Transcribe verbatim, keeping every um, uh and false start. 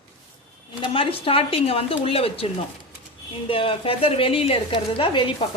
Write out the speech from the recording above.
இந்த மாதிரி ஸ்டார்டிங்கை வந்து உள்ளே வச்சிடணும். இந்த ஃபெதர் வெளியில் இருக்கிறது தான் வெளி பக்கம்.